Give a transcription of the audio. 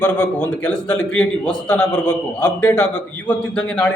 ಬರಬೇಕು, ಒಂದು ಕೆಲಸದಲ್ಲಿ ಕ್ರಿಯೇಟಿವ್ ಹೊಸತನ ಬರಬೇಕು, ಅಪ್ಡೇಟ್ ಆಗಬೇಕು. ಇವತ್ತಿದ್ದಂಗೆ ನಾಳೆ.